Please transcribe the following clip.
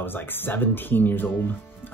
I was like 17 years old.